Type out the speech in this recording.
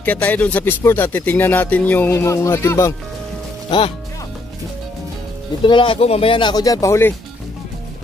Kaya tayo doon sa Fishport at titingnan natin yung mga timbang. Ha? Dito na lang ako, mamaya na ako dyan, pahuli.